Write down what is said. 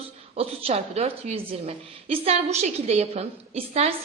30 çarpı 4 120. İster bu şekilde yapın, ister